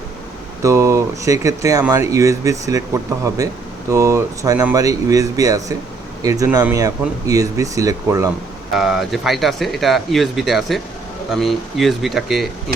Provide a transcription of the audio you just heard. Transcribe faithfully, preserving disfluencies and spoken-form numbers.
তো সেক্ষেত্রে আমার ইউএসবি সিলেক্ট করতে হবে। তো ছয় নাম্বারে ইউএসবি আছে, এর জন্য আমি এখন ইউএসবি সিলেক্ট করলাম। যে ফাইলটা আছে এটা ইউএসবিতে আছে, তো আমি ইউএসবিটাকে।